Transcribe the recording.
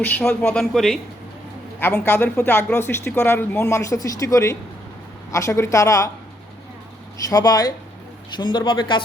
উৎসাহ প্রদান করি এবং কাজের প্রতি আগ্রহ সৃষ্টি করার মন মানসিকতা সৃষ্টি করি, আশা করি তারা সবাই সুন্দরভাবে কাজ।